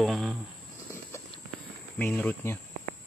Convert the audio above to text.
Main route niya.